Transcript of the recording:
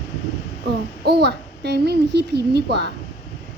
โอ้โอ้ว่ะแต่ไม่มีที่พิมพ์นี่กว่า